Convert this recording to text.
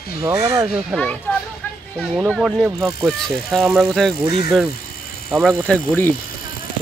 Blogger আছে ওখানে, monopod নিয়ে ব্লগ করছে। হ্যাঁ, আমরা কোথায় গরিবের, আমরা কোথায় গরিব।